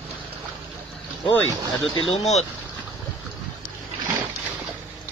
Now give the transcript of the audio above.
Uy, adu ti lumot.